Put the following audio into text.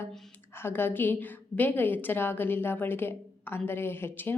ಹಾಗಾಗಿ ಬೇಗ ಎಚ್ಚರ ಆಗಲಿಲ್ಲ ಅವಳಿಗೆ. ಅಂದರೆ ಹೆಚ್ಚೇನು.